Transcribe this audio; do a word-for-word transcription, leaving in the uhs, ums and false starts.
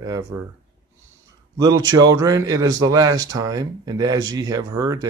Little children, it is the last time, and as ye have heard that